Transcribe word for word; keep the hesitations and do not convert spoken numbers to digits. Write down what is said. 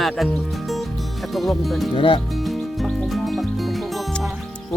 กัน กระตกลงตัวนี้ เดี๋ยวนะ บักผมว่าบักบักลงปลา